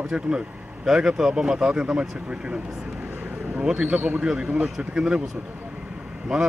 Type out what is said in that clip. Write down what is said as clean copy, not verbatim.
చెట్టు ఉన్నది, జాగ్రత్త అబ్బా మా తాత ఎంత మంచి చెట్టు పెట్టిండు అనిపిస్తుంది. ఇప్పుడు పోతే ఇంట్లో పోబుద్ది కాదు, ఇంటి ముందు చెట్టు కిందనే కూర్చుంటాం. మన.